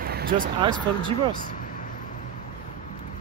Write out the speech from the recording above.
Just ask for the divorce.